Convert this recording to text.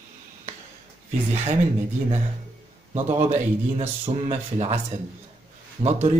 في زحام المدينة نضع بأيدينا السم في العسل، نضرب.